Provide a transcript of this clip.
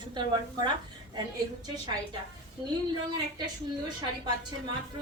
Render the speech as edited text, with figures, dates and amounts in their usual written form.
সুতার ওয়ার্ক করা। এন্ড এই হচ্ছে শাড়িটা, নীল রঙের একটা সুন্দর শাড়ি পাচ্ছেন মাত্র।